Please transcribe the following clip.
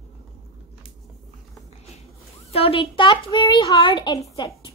So they thought very hard and said,